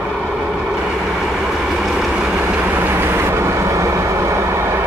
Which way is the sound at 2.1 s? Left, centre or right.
Centre.